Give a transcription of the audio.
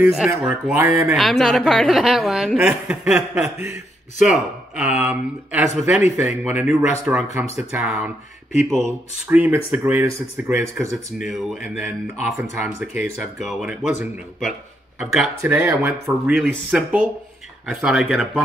News Network, YNN. I'm not a part of that one. So, as with anything, when a new restaurant comes to town, people scream it's the greatest, it's the greatest because it's new. And then oftentimes the case I go and it wasn't new. But I've got today, I went for really simple. I thought I'd get a